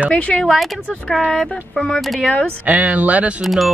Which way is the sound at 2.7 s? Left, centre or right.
Right.